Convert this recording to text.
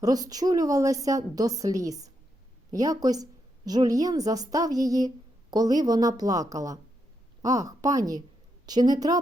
Розчулювалася до сліз. Якось Жульєн застав її, коли вона плакала. "Ах, пані, чи не